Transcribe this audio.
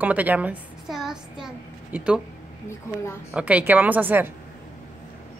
¿Cómo te llamas? Sebastián. ¿Y tú? Nicolás. Ok, ¿qué vamos a hacer?